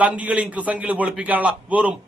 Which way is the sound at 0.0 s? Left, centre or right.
Right.